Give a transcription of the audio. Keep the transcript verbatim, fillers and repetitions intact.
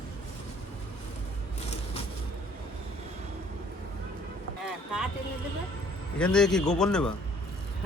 হ্যাঁ, কাঠ এনে দেবে। এখান থেকে কি গোবর নেবা?